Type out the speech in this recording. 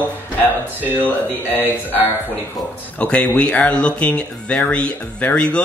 Until the eggs are fully cooked. Okay, we are looking very, very good.